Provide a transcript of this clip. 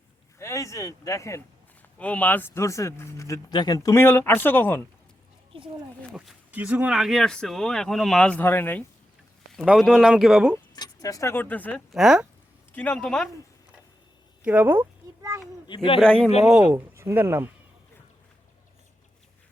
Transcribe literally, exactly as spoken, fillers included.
এই যে দেখেন, ও মাছ ধরছে, দে- দেখেন। তুমি হলো আসছো কখন? কিছুক্ষণ আগে। কিছুক্ষণ আগে আসছে ও, এখনো মাছ ধরে নাই। বাবু, তোমার নাম কি বাবু? চেষ্টা করতেছে। হ্যাঁ। কি নাম তোমার? কি বাবু? ইব্রাহিম। ও, সুন্দর নাম।